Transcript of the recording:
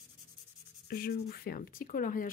Je vous fais un petit coloriage.